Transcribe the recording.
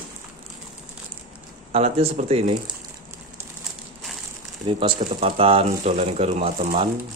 Alatnya seperti ini. Ini pas ketepatan dolan ke rumah teman.